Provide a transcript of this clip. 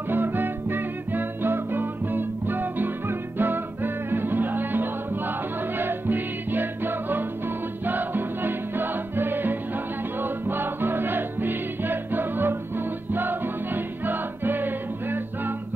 Vamos despidiendo con mucho gusto y placer. Ya nos vamos despidiendo con mucho gusto y placer. Ya nos vamos despidiendo con mucho gusto y placer. De San